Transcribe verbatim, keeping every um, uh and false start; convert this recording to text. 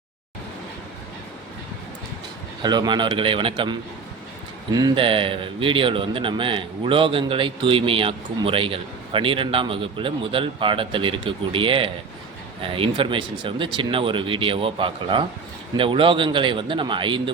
Hello மாணவர்களே, வணக்கம். இந்த வீடியோவில் வந்து நம்ம உலோகங்களை தூய்மையாக்கும் முறைகள் பன்னிரெண்டாம் வகுப்பில் முதல் பாடத்தில் இருக்கக்கூடிய இன்ஃபர்மேஷன்ஸை வந்து சின்ன ஒரு வீடியோவாக பார்க்கலாம். இந்த உலோகங்களை வந்து நம்ம ஐந்து.